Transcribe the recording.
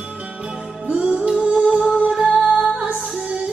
濡らす。